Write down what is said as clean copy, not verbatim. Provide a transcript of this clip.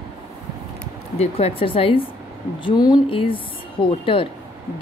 دیکھو exercise. June is hotter.